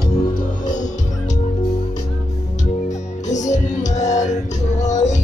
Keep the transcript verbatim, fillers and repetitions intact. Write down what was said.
İzin ver.